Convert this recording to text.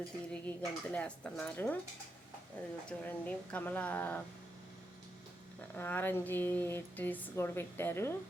తిరిగి గంతులు వేస్తున్నారు. అది చూడండి, కమల ఆరెంజ్ ట్రీస్ కూడా పెట్టారు.